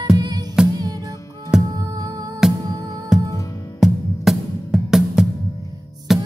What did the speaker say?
Hidupku.